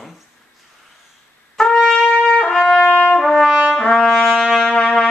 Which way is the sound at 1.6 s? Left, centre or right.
Centre.